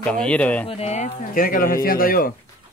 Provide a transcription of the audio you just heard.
Mire, ve. Por eso. ¿Quieren que los encienda yo?